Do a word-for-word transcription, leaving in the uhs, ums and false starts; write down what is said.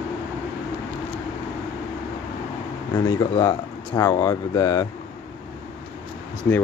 And then you got that tower over there. It's near.